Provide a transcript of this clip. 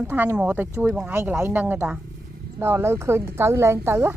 ថាខ្ញុំមកទៅជួយបងឯងកន្លែងហ្នឹងឯតាដល់ឥឡូវឃើញតកៅលែងទៅ។